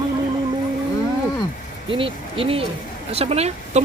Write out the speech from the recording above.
Ini siapa namanya?